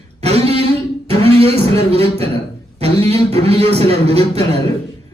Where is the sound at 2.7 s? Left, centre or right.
Right.